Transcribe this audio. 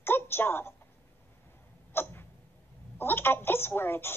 Good job. Look at this word.